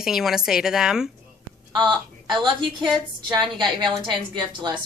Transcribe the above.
Anything you want to say to them? I love you kids. John, you got your Valentine's gift last